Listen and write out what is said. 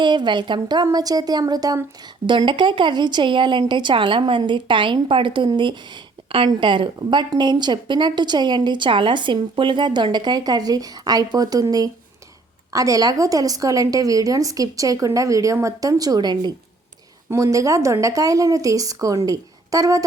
Welcome to అమ్మ చేతి అమృతం. దొండకాయ కర్రీ చేయాలంటే చాలామంది టైం పడుతుంది అంటారు. బట్ నేను చెప్పినట్టు చేయండి, చాలా సింపుల్గా దొండకాయ కర్రీ అయిపోతుంది. అది ఎలాగో తెలుసుకోవాలంటే వీడియోని స్కిప్ చేయకుండా వీడియో మొత్తం చూడండి. ముందుగా దొండకాయలను తీసుకోండి. తర్వాత